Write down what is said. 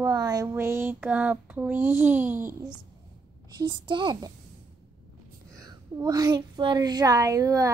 Why, wake up, please. She's dead. Why, Fluttershy?